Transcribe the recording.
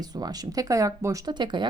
Var. Şimdi tek ayak boşta, tek ayak.